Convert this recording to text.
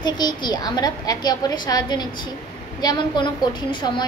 থেকেই কি আমরা একে অপরের সাহায্য নিচ্ছি, যেমন কোনো কঠিন সময়।